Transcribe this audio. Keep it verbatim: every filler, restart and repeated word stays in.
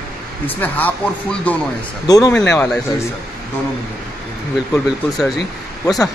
इसमें हाफ और फुल दोनों है सर। दोनों मिलने वाला है सर जी। सर दोनों मिलेंगे। बिल्कुल बिल्कुल सर जी। वो सर।